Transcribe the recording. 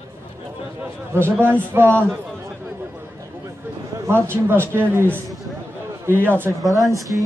Proszę Państwa, Marcin Waszkielis i Jacek Barański.